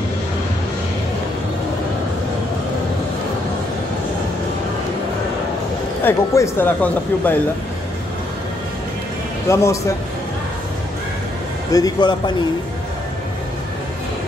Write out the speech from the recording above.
Ecco, questa è la cosa più bella, la mostra l'edicola Panini.